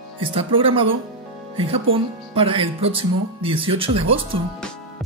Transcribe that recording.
Está programado en Japón para el próximo 18 de agosto.